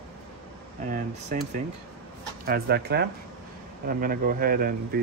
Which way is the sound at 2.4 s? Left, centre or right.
Right.